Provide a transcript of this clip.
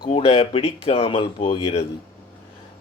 கூட பிடிக்காமல் போகிறது.